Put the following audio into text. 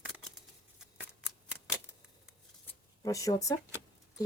Про що це?